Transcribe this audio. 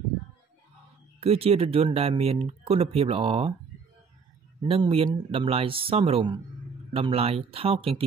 គឺជារថយន្តដែលមានគុណភាពល្អ និងមានតម្លៃសមរម្យ តម្លៃថោកជាងទី។